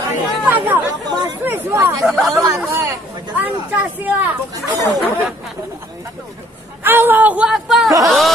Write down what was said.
Bangga mahasiswa Pancasila. Allahu Akbar.